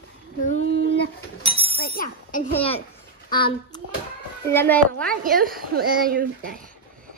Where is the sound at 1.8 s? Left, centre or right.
Left.